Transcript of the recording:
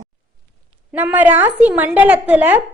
நம்ம ராசி மண்டலத்துல